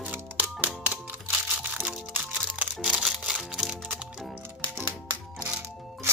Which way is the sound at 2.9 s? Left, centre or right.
Centre.